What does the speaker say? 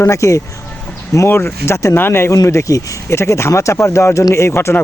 ঘটনাকে মোড় যাতে না নেয় অন্যদিকে, এটাকে ধামাচাপা দেওয়ার জন্য এই ঘটনা।